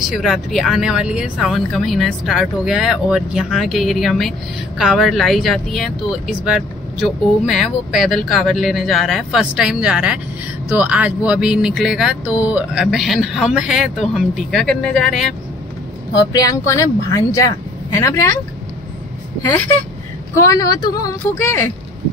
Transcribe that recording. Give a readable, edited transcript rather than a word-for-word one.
शिवरात्रि आने वाली है, सावन का महीना स्टार्ट हो गया है और यहाँ के एरिया में कांवड़ लाई जाती है। तो इस बार जो ओम है वो पैदल कांवड़ लेने जा रहा है, फर्स्ट टाइम जा रहा है। तो आज वो अभी निकलेगा। तो बहन हम हैं तो हम टीका करने जा रहे हैं। और प्रियांक कौन है? भांजा है ना प्रियांक? है कौन हो तुम? हम फूके।